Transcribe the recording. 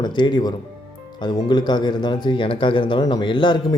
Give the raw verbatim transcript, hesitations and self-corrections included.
தேடி வரும். அது உங்களுக்காக இருந்தாலும் சரி, எனக்காக இருந்தாலும், நம்ம எல்லாருக்குமே.